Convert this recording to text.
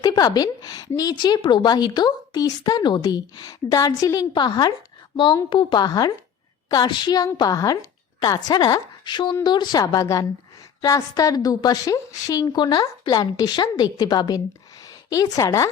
পাবেন নিচে প্রবাহিত তিস্তা নদী, দার্জিলিং পাহাড়, মংপু পাহাড়, কার্শিয়াং পাহাড়, তাছাড়া সুন্দর চা বাগান। রাস্তার দুপাশে সিঙ্কোনা প্ল্যান্টেশন দেখতে পাবেন। এছাড়া।